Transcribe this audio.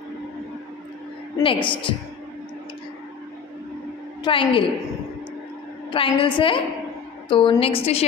Next triangle, triangles है तो next.